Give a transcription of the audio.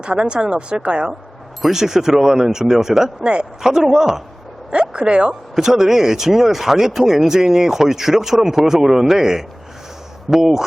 다른 차는 없을까요? V6 들어가는 준대형 세단? 네. 다 들어가. 네? 그래요? 그 차들이 직렬 4기통 엔진이 거의 주력처럼 보여서 그러는데 뭐.